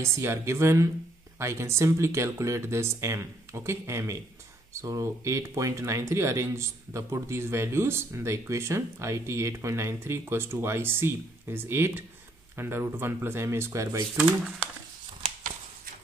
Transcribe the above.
IC are given. I can simply calculate this M, okay, MA. So 8.93, arrange the put these values in the equation. IT 8.93 equals to IC is 8 under root 1 plus MA square by 2.